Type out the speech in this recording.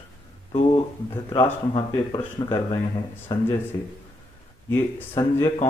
तो धृतराष्ट्र वहां पे प्रश्न कर रहे हैं संजय से। ये संजय कौन?